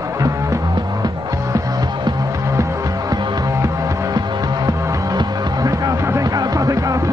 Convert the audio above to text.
Sen kanssa, sen kanssa, sen kanssa.